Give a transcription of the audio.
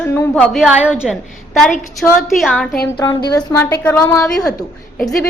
ભવ્ય આયોજન તારીખ 6 થી 8 એમ 3 દિવસ માટે કરવામાં આવ્યું હતું.